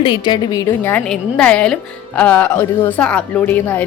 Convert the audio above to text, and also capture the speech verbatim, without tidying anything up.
Detailed video ഞാൻ എന്തായാലും ആ, ഒരു ദിവസം അപ്ലോഡ് ചെയ്യുന്നതായിരിക്കും.